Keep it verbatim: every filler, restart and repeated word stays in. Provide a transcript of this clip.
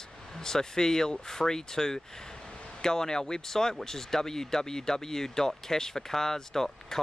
So feel free to go on our website, which is w w w dot cash for cars dot co.